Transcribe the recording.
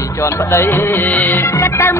ជន់ប្តី ក៏ទៅ។